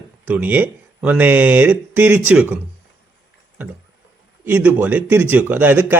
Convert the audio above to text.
തുണിയെ നമ്മൾ നേരെ തിരിച്ചു വെക്കുന്നു. കണ്ടോ, ഇതുപോലെ തിരിച്ചു വെക്കും. അതായത്